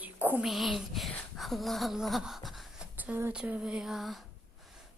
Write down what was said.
Kumen. Allah Allah. Tövbe tövbe ya.